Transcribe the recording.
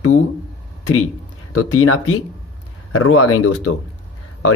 2 3, तो 3 आपकी रो आ गई दोस्तों। और